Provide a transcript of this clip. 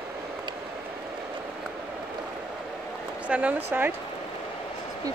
Stand on the side.